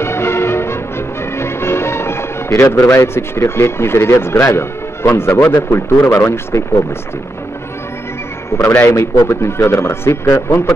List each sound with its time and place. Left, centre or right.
0.0 s music: left
2.6 s speech: left
8.8 s speech: left